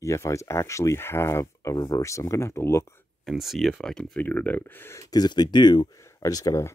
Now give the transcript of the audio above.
EFIs actually have a reverse. I'm going to have to look and see if I can figure it out. Because if they do, I just got to